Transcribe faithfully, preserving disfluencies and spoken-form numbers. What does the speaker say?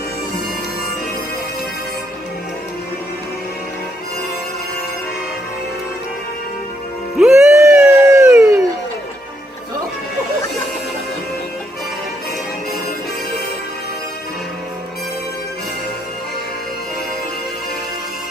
Woo!